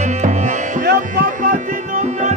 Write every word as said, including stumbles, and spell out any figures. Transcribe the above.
ये बाबा जी।